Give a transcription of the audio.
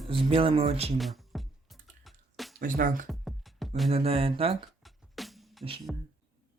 З білими очима. Ось так виглядає так. Точніше.